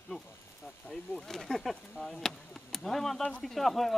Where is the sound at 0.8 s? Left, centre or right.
Centre.